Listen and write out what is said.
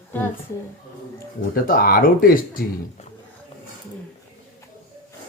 আছে। ওটা তো আরো টেস্টি।